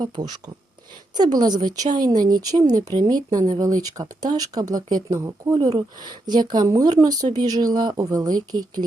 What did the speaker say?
Папужку. Це була звичайна, нічим не примітна невеличка пташка блакитного кольору, яка мирно собі жила у великій клітці.